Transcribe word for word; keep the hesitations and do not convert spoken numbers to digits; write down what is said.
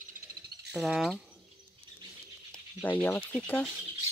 Pra... Daí ela fica.